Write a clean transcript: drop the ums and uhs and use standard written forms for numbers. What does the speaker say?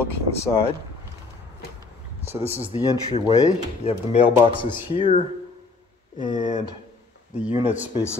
Look inside. So this is the entryway. You have the mailboxes here and the units basically.